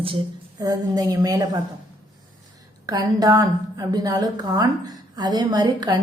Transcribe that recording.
அதாவது இந்த இங்கே மேலே பார்த்தோம், கண்டான் அப்படின்னாலும் கான், அதே மாதிரி.